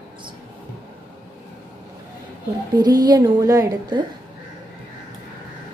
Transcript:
ஒரு பெரிய நூலாக எடுத்து.